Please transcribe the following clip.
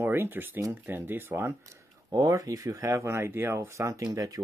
More interesting than this one, or if you have an idea of something that you